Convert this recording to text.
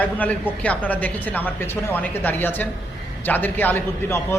ট্রাইব্যুনালের পক্ষে আপনারা দেখেছেন আমার পেছনে অনেকে দাঁড়িয়ে আছেন, যাদেরকে আলিপুদ্দিন অপহরণ।